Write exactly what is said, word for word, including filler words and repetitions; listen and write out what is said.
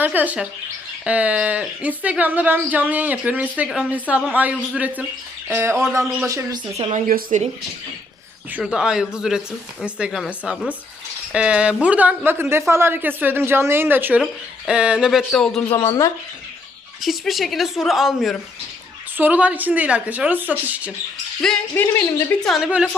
Arkadaşlar e, Instagram'da ben canlı yayın yapıyorum. Instagram hesabım Ay Yıldız Üretim. E, oradan da ulaşabilirsiniz. Hemen göstereyim. Şurada Ay Yıldız Üretim Instagram hesabımız. E, buradan bakın defalarca kez söyledim, canlı yayın da açıyorum. E, nöbette olduğum zamanlar. Hiçbir şekilde soru almıyorum. Sorular için değil arkadaşlar. Orası satış için. Ve benim elimde bir tane böyle